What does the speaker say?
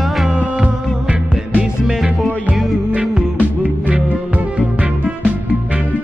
Love, and it's meant for you.